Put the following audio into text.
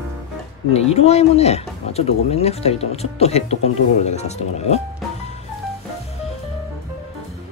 ね、色合いもね、まあ、ちょっとごめんね、2人とも。ちょっとヘッドコントロールだけさせてもらうよ。